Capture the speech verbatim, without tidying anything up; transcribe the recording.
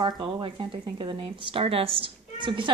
Sparkle. Why can't I think of the name? Stardust. So we can